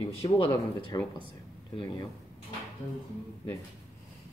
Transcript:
이거 15가 나는데 잘못 봤어요. 죄송해요. 어쩐지. 네.